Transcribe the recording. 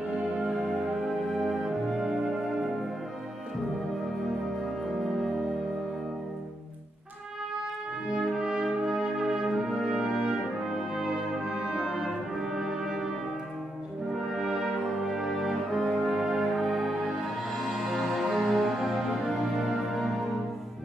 (no speech)